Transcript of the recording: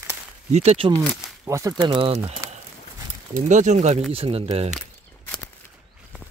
이때쯤 왔을 때는 늦은 감이 있었는데.